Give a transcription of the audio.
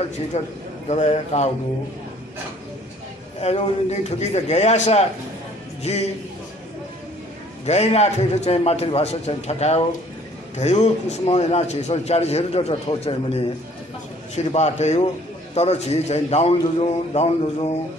झीत दबय् काःगु दु। अय्‌जूगुलिं थुकित गय् याःसा जि गय् यानाः थुइत चाहिँ मातृभाषा चाहिँ थकायेगु धयागु किसिमं यानाः झीसं 8 दँ 10 दँ दत थ्व चाहिँ मने सिरपाः तयेगु, तर झी चाहिँ डाउन जुजुं, डाउन जुजुं।